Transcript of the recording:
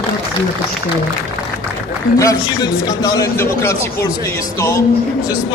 Na Kościoła. Prawdziwym skandalem demokracji polskiej jest to, że